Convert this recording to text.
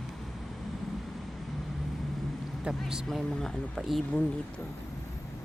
Tapos may mga ano pa, ibon dito.